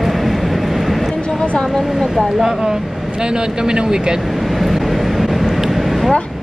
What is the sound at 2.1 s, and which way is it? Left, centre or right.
Speech, centre.